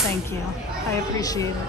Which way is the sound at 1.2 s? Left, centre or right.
Centre.